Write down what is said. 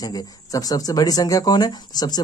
सबसे बड़ी संख्या कौन है? तो सबसे